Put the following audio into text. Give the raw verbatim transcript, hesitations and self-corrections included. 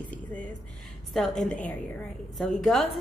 Sis. So in the area, right? So we go to